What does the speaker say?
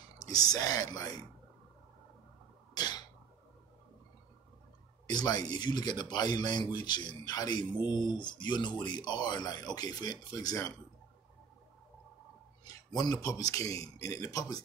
It's sad, like, it's like if you look at the body language and how they move, you'll know who they are. Like, okay, for example, one of the puppets came, and the puppets